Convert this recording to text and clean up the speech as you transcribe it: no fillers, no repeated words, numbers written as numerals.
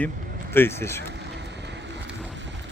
Тисяч.